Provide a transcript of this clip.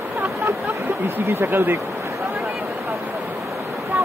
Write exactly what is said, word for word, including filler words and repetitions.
इसी की शक्ल देख।